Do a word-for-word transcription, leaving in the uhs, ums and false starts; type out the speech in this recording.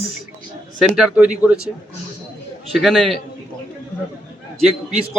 Centre তৈরি করেছে। সেখানে যে পিস।